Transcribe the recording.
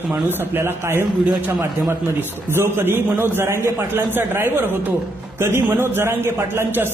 माणूस आपल्याला कायम व्हिडिओच्या माध्यमातून दिसतो, जो कधी मनोज जरांगे पाटलांचा ड्रायव्हर होतो, कधी मनोज जरांगे पाटलांच्या.